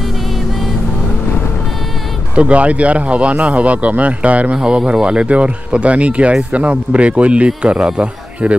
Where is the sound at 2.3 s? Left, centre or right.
Right.